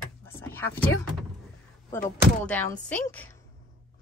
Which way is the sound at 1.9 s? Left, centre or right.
Centre.